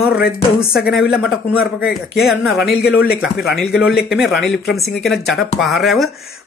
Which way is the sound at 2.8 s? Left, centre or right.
Left.